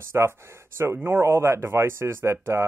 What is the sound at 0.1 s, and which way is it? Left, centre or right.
Speech, right.